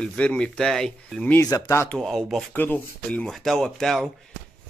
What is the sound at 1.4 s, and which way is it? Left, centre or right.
Speech, left.